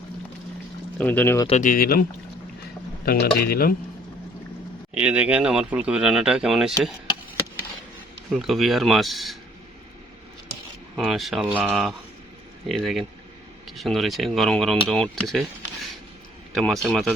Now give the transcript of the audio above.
আমি ধনিয়া পাতা দিয়ে দিলাম, ডাংনা দিয়ে দিলাম। এই যে দেখেন আমার ফুলকপির রান্নাটা কেমন হয়েছে, ফুলকপি আর মাছ, মাশাআল্লাহ। এই দেখেন কি সুন্দর হয়েছে, গরম গরম দম উঠতেছে। একটা মাছের মাথা।